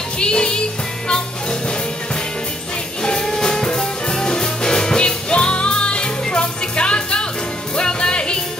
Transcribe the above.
Keep on Keep wine from Chicago to LA.